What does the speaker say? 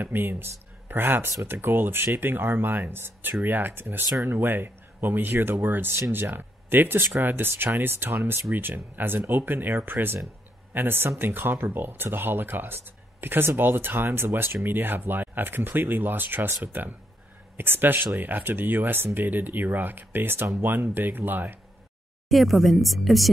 Memes, perhaps with the goal of shaping our minds to react in a certain way when we hear the words Xinjiang. They've described this Chinese autonomous region as an open-air prison and as something comparable to the Holocaust. Because of all the times the Western media have lied, I've completely lost trust with them, especially after the US invaded Iraq based on one big lie. Province of.